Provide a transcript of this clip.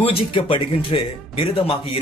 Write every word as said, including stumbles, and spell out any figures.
பூஜிக்கப்படுகின்ற விரதமாக.